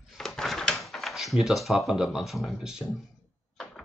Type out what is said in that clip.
Schmiert das Farbband am Anfang ein bisschen.